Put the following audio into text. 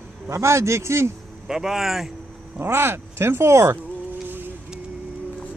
Bye-bye, Dixie. Bye-bye. All right, 10-4.